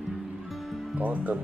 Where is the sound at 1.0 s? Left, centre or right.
Right.